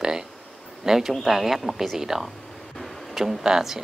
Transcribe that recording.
Tế, nếu chúng ta ghét một cái gì đó, chúng ta sẽ